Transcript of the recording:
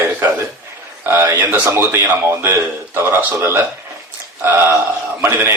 இருக்காது. எந்த சமூகத்தையும் நம்ம வந்து தவறா சொல்லலை. மனிதநேய.